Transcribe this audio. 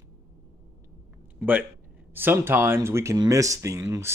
But sometimes we can miss things.